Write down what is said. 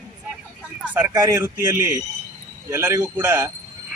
ಸರ್ಕಾರಿ ವೃತ್ತಿಯಲ್ಲಿ ಎಲ್ಲರಿಗೂ ಕೂಡ.